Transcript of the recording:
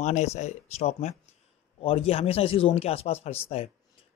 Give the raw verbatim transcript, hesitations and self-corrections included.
है इस स्टॉक में और ये हमेशा इसी जोन के आसपास फंसता है।